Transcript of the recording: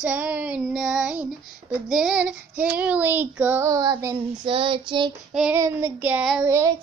Turn 9, but then here we go. I've been searching in the galaxy.